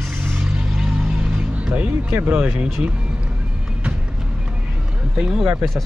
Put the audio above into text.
Aí quebrou a gente, hein? Não tem um lugar pra estacionar.